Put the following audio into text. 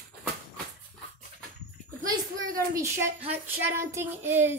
The place we're going to be shed hunting is